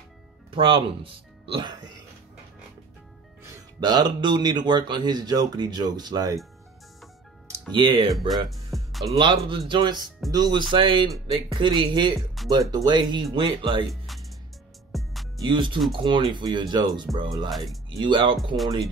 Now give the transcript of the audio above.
Problems. Like, the other dude need to work on his jokety jokes. Like, yeah, bruh. A lot of the joints dude was saying they could have hit, but the way he went, like, you was too corny for your jokes, bro. Like, you out corny.